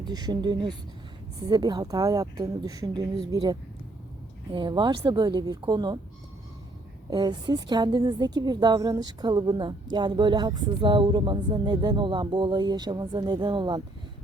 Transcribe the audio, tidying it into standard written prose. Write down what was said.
Düşündüğünüz, size bir hata yaptığını düşündüğünüz biri varsa böyle bir konu, siz kendinizdeki bir davranış kalıbını, yani böyle haksızlığa uğramanıza neden olan, bu olayı yaşamanıza neden olan